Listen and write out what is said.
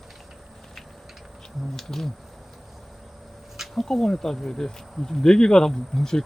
이런 것들은 한꺼번에 따줘야 돼. 지금 4개가 다 뭉쳐.